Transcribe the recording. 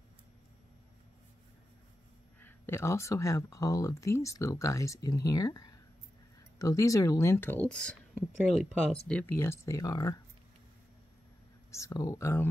They also have all of these little guys in here. Though these are lentils. I'm fairly positive. Yes, they are. So,